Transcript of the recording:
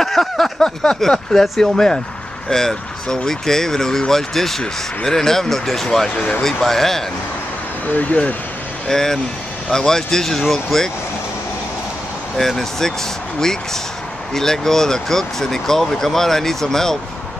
That's the old man. And so we came and we washed dishes. They didn't have no dishwasher there. We by hand. Very good. And I washed dishes real quick. And in 6 weeks, he let go of the cooks and he called me, come on, I need some help.